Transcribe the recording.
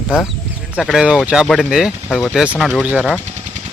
Friends అక్కడ ఏదో చేప పడింది, అది తీస్తున్నాడు చూసారా.